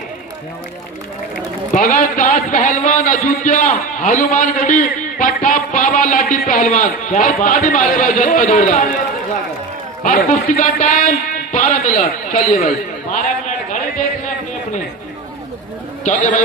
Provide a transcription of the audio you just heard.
भगत दास पहलवान अयोध्या हनुमानगढ़ी पट्टा बाबा लाडी पहलवान। ताली मारे भाई जनता जोरदार। और कुश्ती का टाइम 12 मिनट। चलिए भाई 12 मिनट घड़ी देख लें अपनी अपनी। चलिए भाई।